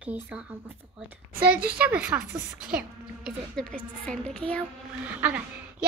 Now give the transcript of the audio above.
Can you saw my sword? So just show me fastest kill. Is it the same video? Okay, yeah.